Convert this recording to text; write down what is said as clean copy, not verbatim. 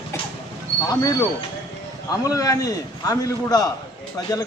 హామీలు అమలు కాని హామీలు కూడా ప్రజలకు.